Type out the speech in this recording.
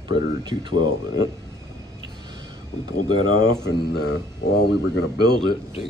Predator 212 in it. We pulled that off, and while we were going to build it and take